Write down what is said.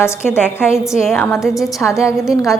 আজকে দেখাই যে আমাদের যে ছাদে আগের দিন গাছ।